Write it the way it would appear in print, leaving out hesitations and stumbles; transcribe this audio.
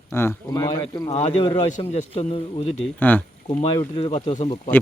കുമ്മായം ആദ്യം ഒരു പ്രാവശ്യം ജസ്റ്റ് ഒന്ന് ഊതിട്ട് കുമ്മായി വിട്ടിട്ട് ഒരു 10 ദിവസം വെക്കും.